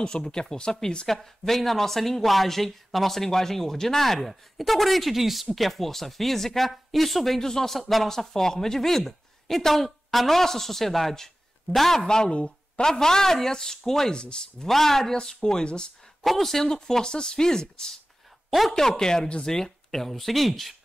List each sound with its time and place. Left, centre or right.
0.0 s speech: left
1.0 s speech: centre
7.4 s speech: centre
12.0 s speech: left
12.4 s a sound: left
12.8 s speech: centre
14.1 s speech: left
14.7 s speech: centre; by 16.3 s left
16.3 s speech: centre
19.2 s speech: left
19.5 s speech: centre